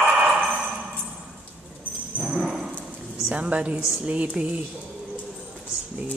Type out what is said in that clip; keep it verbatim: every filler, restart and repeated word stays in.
Somebody's sleepy. Sleepy.